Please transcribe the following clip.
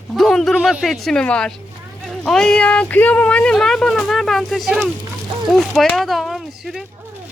Dondurma seçimi var. Ay ya kıyamam annem, ver bana, ver ben taşırım. Uf, bayağı da ağırmış, yürü.